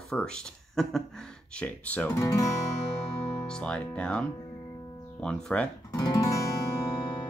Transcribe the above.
First shape. So slide it down 1 fret.